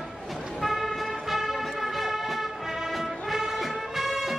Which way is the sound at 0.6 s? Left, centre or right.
Centre.